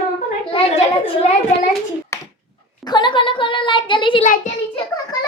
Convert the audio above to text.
Light জ্বালাচ্ছি, light জ্বালাচ্ছি। খোলো খোলো খোলো, লাইট জ্বালিয়েছি, লাইট জ্বালিয়েছি, খোলো।